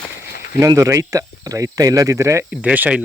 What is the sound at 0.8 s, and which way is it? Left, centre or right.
Speech, right.